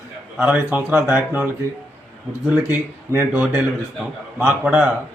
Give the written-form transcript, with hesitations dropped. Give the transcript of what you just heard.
60 సంవత్సరాలు దాటిన వాళ్ళకి, వృద్ధులకి మేము డోర్ డెలివరీ ఇస్తాం. మాకు కూడా.